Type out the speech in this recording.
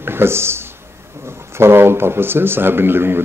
Because for all purposes, I have been living with